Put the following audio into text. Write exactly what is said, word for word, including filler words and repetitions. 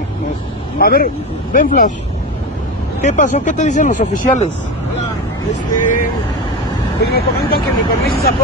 A ver, ven, Flash. ¿Qué pasó? ¿Qué te dicen los oficiales? Hola, este... Pues me comentan que mi permiso es.